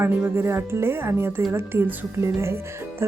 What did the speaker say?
पाणी वगैरे आटले आणि आता याला तेल सुटलेले आहे. तर.